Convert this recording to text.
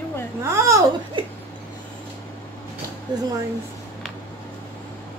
No! This is mine.